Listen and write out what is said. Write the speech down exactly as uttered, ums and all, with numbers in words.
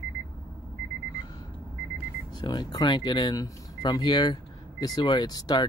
So when I crank it in from here, this is where it starts.